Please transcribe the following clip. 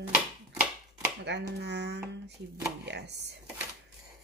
Mag-ano ng sibuyas.